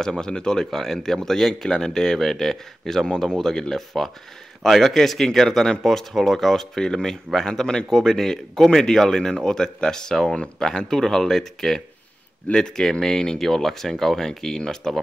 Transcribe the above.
Asema se nyt olikaan, en tiedä, mutta jenkkiläinen DVD, missä on monta muutakin leffaa. Aika keskinkertainen post-holocaust-filmi, vähän tämmönen komediallinen ote tässä on, vähän turhan letkeä meininki ollakseen kauhean kiinnostava.